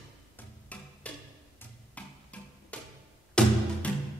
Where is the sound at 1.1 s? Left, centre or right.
Centre.